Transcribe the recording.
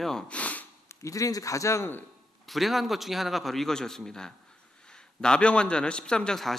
이들이 이제 가장 불행한 것 중에 하나가 바로 이것이었습니다. 나병 환자는 13장